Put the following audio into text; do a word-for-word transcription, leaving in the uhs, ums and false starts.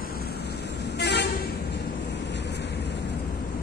(no speech)